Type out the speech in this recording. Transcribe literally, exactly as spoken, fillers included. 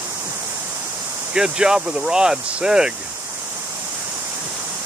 Good job with the rod, Sig.